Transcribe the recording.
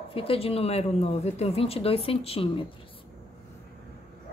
Fita de número 9, eu tenho 22 centímetros.